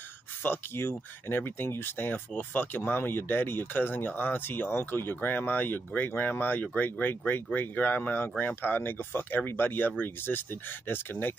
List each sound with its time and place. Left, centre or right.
0.4 s speech: left